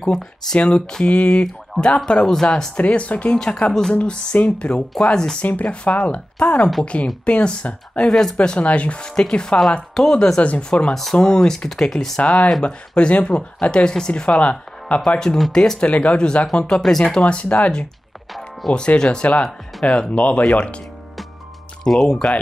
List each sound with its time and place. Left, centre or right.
0.0 s speech: centre
5.4 s speech: left
8.1 s speech: centre
8.4 s speech: left
12.2 s speech: left
15.0 s speech: centre
15.9 s speech: left
17.2 s speech: left
21.8 s speech: centre